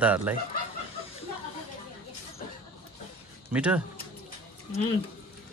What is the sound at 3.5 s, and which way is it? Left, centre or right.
Speech, centre.